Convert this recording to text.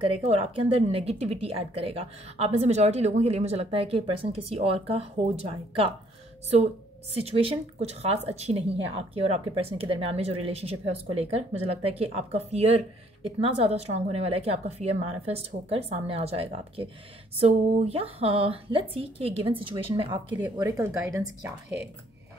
करेगा और आपके अंदर नेगेटिविटी ऐड करेगा। आप में से मेजॉरिटी लोगों के लिए मुझे लगता है कि पर्सन किसी और का हो जाएगा। सो सिचुएशन कुछ ख़ास अच्छी नहीं है आपकी और आपके पर्सन के दरमियान में जो रिलेशनशिप है उसको लेकर। मुझे लगता है कि आपका फियर इतना ज़्यादा स्ट्रांग होने वाला है कि आपका फियर मैनिफेस्ट होकर सामने आ जाएगा आपके। सो या let's see कि गिवन सिचुएशन में आपके लिए ओरेकल गाइडेंस क्या है।